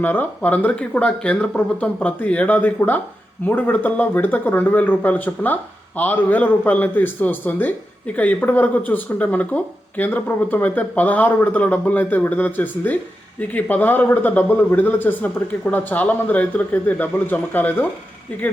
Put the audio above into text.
ఉన్నారో వారందరికీ కూడా కేంద్ర ప్రభుత్వం ప్రతి ఏడాది కూడా 3 విడతల్లో విడతకు 2,000 రూపాయల చొప్పున 6,000 రూపాయలనైతే ఇస్తూ వస్తుంది. ఇక ఇప్పటి వరకు చూసుకుంటే మనకు కేంద్ర ప్రభుత్వం అయితే 16 విడతల డబ్బులను అయితే విడుదల చేసింది. ఇక ఈ 16 విడత డబ్బులు విడుదల చేసినప్పటికీ కూడా చాలామంది రైతులకైతే డబ్బులు జమ కాలేదు. ఇక